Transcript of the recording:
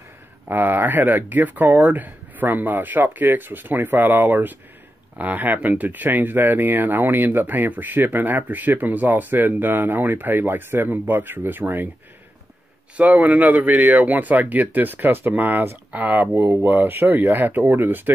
I had a gift card from Shopkicks, was $25. I happened to change that in. I only ended up paying for shipping. After shipping was all said and done, I only paid like $7 for this ring. So in another video, once I get this customized, I will show you. I have to order the